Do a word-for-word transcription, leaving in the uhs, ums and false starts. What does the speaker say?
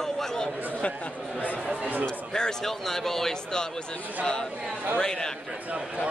What? Well, Paris Hilton, I've always thought was a uh, great actor.